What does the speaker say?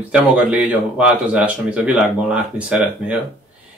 Te magad légy a változás, amit a világban látni szeretnél.